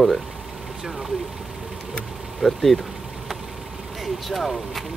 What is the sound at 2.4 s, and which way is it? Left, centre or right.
Speech, centre.